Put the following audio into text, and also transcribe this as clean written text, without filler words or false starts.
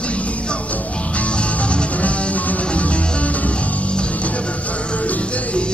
(no speech)